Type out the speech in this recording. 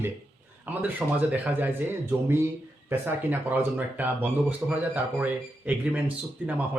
আমাদের সমাজে দেখা যায় যে জমি বেচা কিনা করার জন্য একটা বন্দোবস্ত হয়ে যায়, তারপরে এগ্রিমেন্ট চুক্তিনামা।